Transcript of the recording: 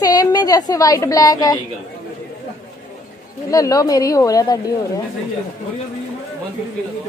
Same में जैसे white black है। ले लो, मेरी हो रहा, ਤੁਹਾਡੀ हो रहा।